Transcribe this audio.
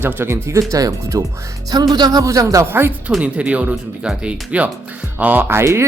안정적인 디귿자형 구조, 상부장 하부장 다 화이트톤 인테리어로 준비가 되어 있고요.